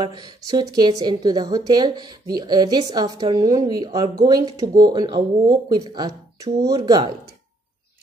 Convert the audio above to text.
Suitcase into the hotel. This afternoon we are going to go on a walk with a tour guide.